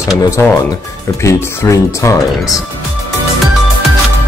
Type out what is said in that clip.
Turn it on. Repeat 3 times.